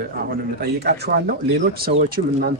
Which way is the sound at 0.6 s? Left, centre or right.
Right.